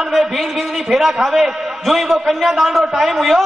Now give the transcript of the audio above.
वे बींद बींदणी फेरा खावे, ज्यों ही वो कन्यादान रो टाइम हुयो,